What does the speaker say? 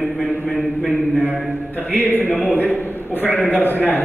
من تغيير في النموذج، وفعلا درسناه.